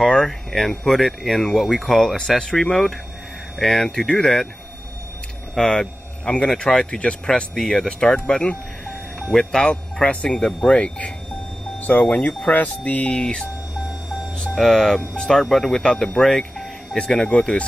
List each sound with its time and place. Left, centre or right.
0.1 s speech: centre
5.5 s speech: centre
7.5 s speech: centre